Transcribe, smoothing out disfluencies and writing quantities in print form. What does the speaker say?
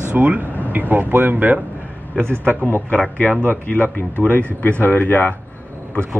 Azul, y como pueden ver, ya se está como craqueando aquí la pintura y se empieza a ver ya pues como